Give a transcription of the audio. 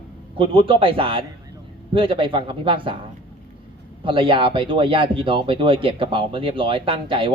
คุณวุฒิก็ไปศาล เพื่อจะไปฟังคำพิพากษา ภรรยาไปด้วยญาติพี่น้องไปด้วยเก็บกระเป๋ามาเรียบร้อยตั้งใจ